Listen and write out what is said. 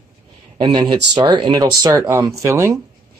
And then hit start, and it'll start filling.